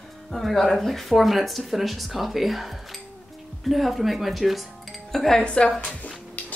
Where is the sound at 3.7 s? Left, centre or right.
Centre.